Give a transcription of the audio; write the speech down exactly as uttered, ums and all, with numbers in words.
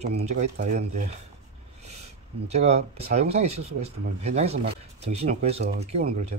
좀 문제가 있다 이랬는데, 음, 제가 사용상의 실수가 있었던 현장에서 막 정신없고 해서 끼우는 걸.